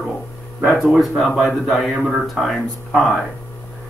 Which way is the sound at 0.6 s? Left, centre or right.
Centre.